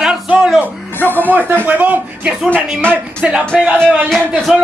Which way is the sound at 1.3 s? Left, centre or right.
Right.